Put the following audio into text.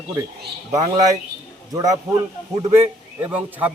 করে বাংলায় জোড়া ফুল ফুটবে এবং।